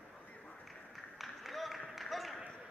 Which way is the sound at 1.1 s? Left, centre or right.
Centre.